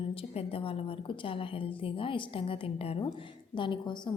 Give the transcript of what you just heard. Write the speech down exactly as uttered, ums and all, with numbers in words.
నుంచి పెద్దవాళ్ళ వరకు చాలా హెల్తీగా ఇష్టంగా తింటారు. దానికోసం.